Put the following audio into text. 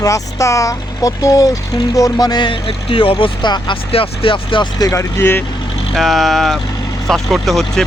রাস্তা কত সুন্দর, মানে একটি অবস্থা, আস্তে আস্তে আস্তে আস্তে গাড়ি দিয়ে চাষ করতে হচ্ছে।